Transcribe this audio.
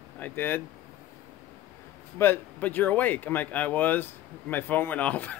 I did. But you're awake. I'm like, I was. My phone went off.